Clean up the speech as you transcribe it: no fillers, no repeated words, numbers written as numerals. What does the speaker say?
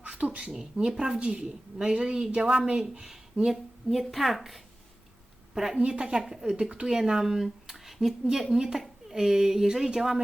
Sztuczni, nieprawdziwi. No jeżeli działamy nie tak jak dyktuje nam, nie tak, jeżeli działamy